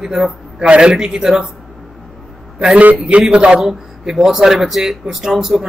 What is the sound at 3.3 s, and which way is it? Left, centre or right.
Speech, right.